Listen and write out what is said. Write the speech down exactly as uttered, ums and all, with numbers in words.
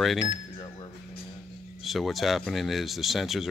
Figure out where everything is. So what's happening is the sensors